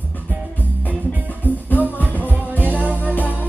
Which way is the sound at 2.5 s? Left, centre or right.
Left.